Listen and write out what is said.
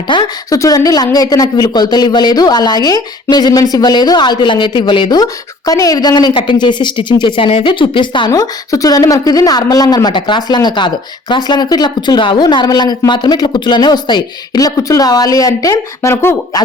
So చూడండి, లంగా అయితే నాకు వీళ్ళు కొలతలు ఇవ్వలేదు, అలాగే మెజర్మెంట్స్ ఇవ్వలేదు, ఆల్తీ లంగా అయితే ఇవ్వలేదు. కానీ ఏ విధంగా నేను కటింగ్ చేసి స్టిచ్చింగ్ చేశాను అనేది చూపిస్తాను. సో చూడండి, మనకు ఇది నార్మల్ లంగా అనమాట, క్రాస్ లంగా కాదు. క్రాస్ లంగాకి ఇట్లా కుచ్చులు రావు, నార్మల్ లంగాకి మాత్రమే ఇట్లా కుచ్చులు అనేవి వస్తాయి. ఇట్లా కుచ్చులు రావాలి అంటే మనకు